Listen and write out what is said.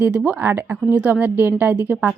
দিয়ে দেবো। আর এখন যেহেতু আমাদের ড্রেনটা এদিকে পাকা।